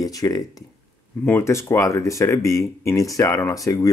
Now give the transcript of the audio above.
10 reti. Molte squadre di Serie B iniziarono a seguire.